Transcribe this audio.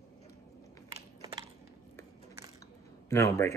No, break it.